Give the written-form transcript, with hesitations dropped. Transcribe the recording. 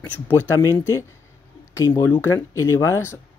Supuestamente que involucran elevadas